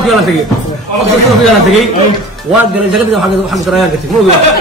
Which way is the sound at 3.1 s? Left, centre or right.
Centre.